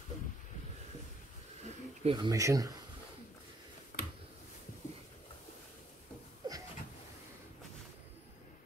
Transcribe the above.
It's a bit of a mission.